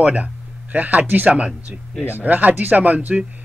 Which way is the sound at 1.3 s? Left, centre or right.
Right.